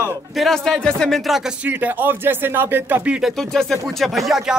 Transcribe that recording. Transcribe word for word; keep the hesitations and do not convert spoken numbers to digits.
तेरा स्टाइल जैसे मिंत्रा का स्ट्रीट है, ऑफ जैसे नावेद का बीट है, तुझ जैसे पूछे भैया क्या।